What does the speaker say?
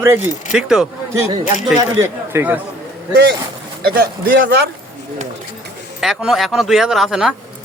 Ready. ঠিক তো? ঠিক, একদম ঠিক। অ্যাকুরেট। ঠিক আছে। এটা 2000। এখনো 2000 আছে না?